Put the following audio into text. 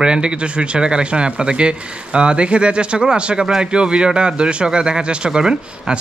ব্র্যান্ডের কিছু সুইট শার্টের কালেকশন আমি আপনাদেরকে দেখে দেওয়ার চেষ্টা করবো। আশা করি আপনারা একটু ভিডিওটা ধৈর্য সহকারে দেখার চেষ্টা করবেন। আচ্ছা।